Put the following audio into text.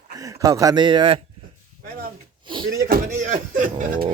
เข้าคันนี้ใช่ไหม แน่นอนปีนี้จะขับคันนี้ใช่ไหม โอ้